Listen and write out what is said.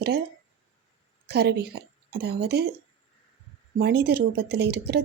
கருவிகள், அதாவது மனித ரூபத்தில் இருக்கிற.